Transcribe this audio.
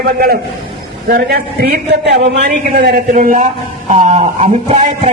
എന്ന് പറഞ്ഞാൽ സ്ത്രീത്വത്തെ അപമാനിക്കുന്ന തരത്തിലുള്ള അഭിപ്രായ.